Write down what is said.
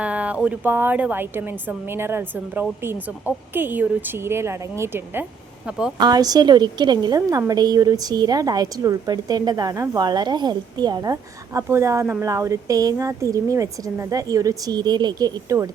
ഒരുപാട് വൈറ്റമിൻസും മിനറൽസും പ്രോട്ടീൻസും ഒക്കെ ഈ ഒരു ചീരയിൽ അടങ്ങിയിട്ടുണ്ട്. അപ്പോൾ ആഴ്ചയിൽ ഒരിക്കലെങ്കിലും നമ്മുടെ ഈ ഒരു ചീര ഡയറ്റിൽ ഉൾപ്പെടുത്തേണ്ടതാണ്. വളരെ ഹെൽത്തിയാണ്. അപ്പോൾ ഇതാ നമ്മൾ ആ ഒരു തേങ്ങ തിരുമ്മി വെച്ചിരുന്നത് ഈ ഒരു ചീരയിലേക്ക് ഇട്ട്.